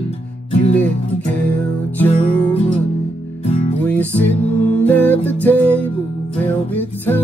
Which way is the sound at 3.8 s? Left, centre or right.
Centre.